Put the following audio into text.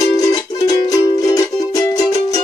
(no speech)